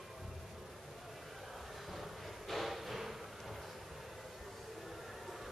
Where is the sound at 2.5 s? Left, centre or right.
Centre.